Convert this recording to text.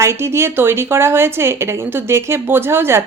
Nightie দিয়ে তৈরি করা হয়েছে, এটা কিন্তু দেখে বোঝাও যাচ্ছে।